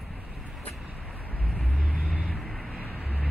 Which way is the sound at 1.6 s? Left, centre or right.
Left.